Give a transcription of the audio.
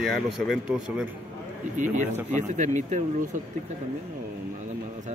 Ya los eventos, a ver. ¿Y este te emite luz óptica también o nada más? O sea,